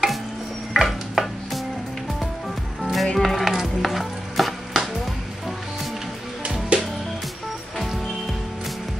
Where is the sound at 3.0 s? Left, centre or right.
Centre.